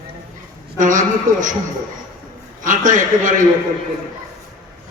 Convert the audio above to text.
দাঁড়ানো তো অসম্ভব, হাঁটা একেবারেই অকল্পনীয়।